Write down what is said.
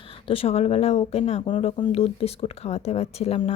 তো সকালবেলা ওকে না কোনো রকম দুধ বিস্কুট খাওয়াতে পারছিলাম না।